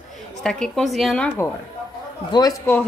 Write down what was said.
Está aqui cozinhando agora. Vou escorrer.